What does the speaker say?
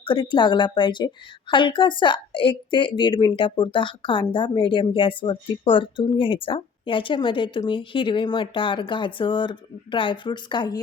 करीत लागला पाहिजे. हलकासा 1 ते 1.5 मिनिटापुरता हा कांदा मीडियम गॅसवरती परतून घ्यायचा. याच्यामध्ये तुम्ही हिरवे मटार, गाजर, ड्रायफ्रूट्स काही.